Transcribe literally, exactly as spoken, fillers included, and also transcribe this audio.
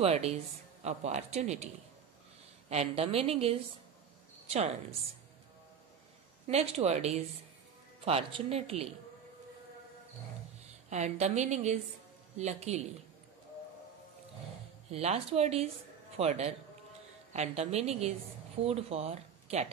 Word is opportunity and the meaning is chance. Next word is fortunately and the meaning is luckily. Last word is fodder and the meaning is food for cattle.